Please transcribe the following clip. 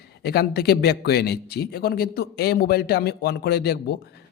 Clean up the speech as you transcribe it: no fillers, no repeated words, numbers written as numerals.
এখান থেকে ব্যাক করে নিচ্ছি। এখন কিন্তু এই মোবাইলটা আমি অন করে দেখব।